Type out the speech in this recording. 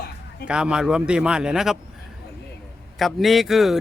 กามารวมที่มาเลยนะครับ กับนี่คือ